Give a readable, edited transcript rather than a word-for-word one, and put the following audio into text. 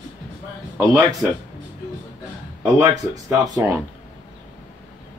Alexa, stop song.